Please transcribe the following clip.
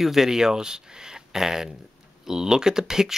Videos and look at the picture.